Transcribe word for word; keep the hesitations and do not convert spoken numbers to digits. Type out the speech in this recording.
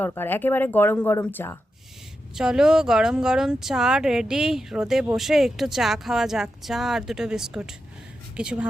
দরকার, একেবারে গরম গরম চা। চলো, গরম গরম চা রেডি। রোদে বসে একটু চা খাওয়া যাক। চা আর দুটো বিস্কুট। কিছু।